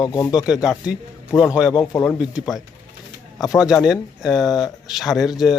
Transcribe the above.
গন্ধকের ঘাটতি পূরণ হয় এবং ফলন বৃদ্ধি পায়। আপনারা জানেন সারের যে